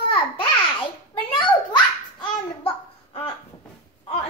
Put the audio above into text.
A bag, but no drops on the.